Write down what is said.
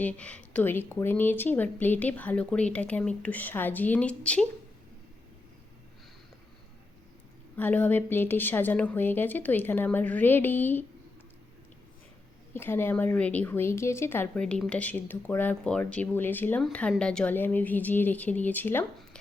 তৈরি করে নিয়েছি। এবার প্লেটে ভালো করে এটাকে আমি একটু সাজিয়ে নিচ্ছি। ভালোভাবে প্লেটে সাজানো হয়ে গেছে। তো এখানে আমার রেডি হয়ে গিয়েছে। তারপরে ডিমটা সিদ্ধ করার পর যে বলেছিলাম ঠান্ডা জলে আমি ভিজিয়ে রেখে দিয়েছিলাম।